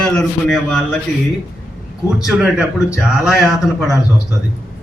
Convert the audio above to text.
అనుకునే వాళ్ళకి కూర్చునేటప్పుడు చాలా యాతన పడాల్సి వస్తుంది.